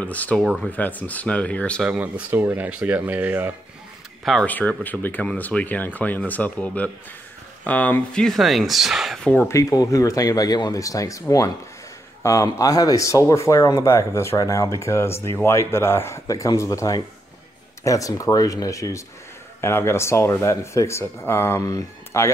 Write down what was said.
To the store. We've had some snow here, so I went to the store and actually got me a power strip, which will be coming this weekend and cleaning this up a little bit. Few things for people who are thinking about getting one of these tanks. One, I have a SolarFlare on the back of this right now because the light that comes with the tank had some corrosion issues, and I've got to solder that and fix it.